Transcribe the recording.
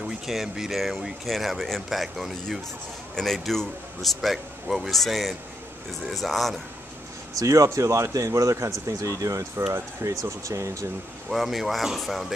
We can be there and we can have an impact on the youth, and they do respect what we're saying is an honor. So you're up to a lot of things. What other kinds of things are you doing to create social change? And well, I mean, I have a foundation.